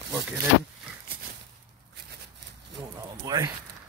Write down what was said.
Looking in. Going all the way.